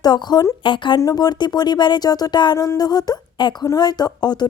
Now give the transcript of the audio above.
তখন একান্নবর্তী পরিবারে যতটা আনন্দ হতো, এখন হয়তো অতটা।